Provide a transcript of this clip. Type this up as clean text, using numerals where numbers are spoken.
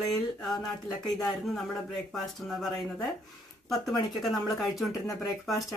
നാട്ടിലൊക്കെ ഇതായിരുന്നു നമ്മുടെ ബ്രേക്ക്ഫാസ്റ്റ് എന്ന് പറയുന്നത്. 10 മണിക്കൊക്കെ നമ്മൾ കഴിച്ചുകൊണ്ടിരുന്ന ബ്രേക്ക്ഫാസ്റ്റ്.